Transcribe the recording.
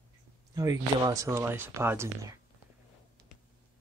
Oh, you can get lots of little isopods in there.